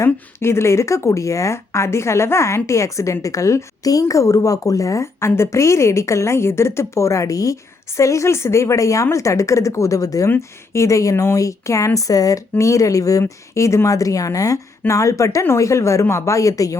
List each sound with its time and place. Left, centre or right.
0.0 s a woman's voice: left
10.2 s a woman's voice: left